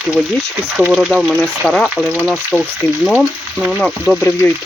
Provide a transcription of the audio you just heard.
Водички, сковорода в мене стара, але вона з товстим дном, ну, вона добре в їй.